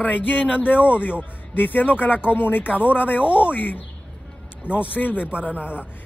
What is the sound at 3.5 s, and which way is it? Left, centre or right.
Speech, left.